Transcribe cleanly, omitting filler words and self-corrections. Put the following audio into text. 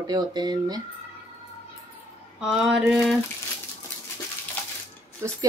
होते हैं इनमें। और उसके।